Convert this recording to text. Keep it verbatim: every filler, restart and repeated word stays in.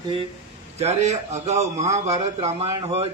છે. જ્યારે અગાઉ મહાભારત, રામાયણ હોય.